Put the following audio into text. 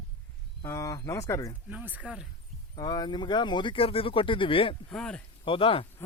ನಮಸ್ಕಾರ ರೀ. ನಮಸ್ಕಾರ. ನಿಮ್ಗೆ ಮೋದಿ ಕೇರ್ದು ಇದು ಕೊಟ್ಟಿದ್ದೀವಿ. ಹಾಂ ರೀ. ಹೌದಾ?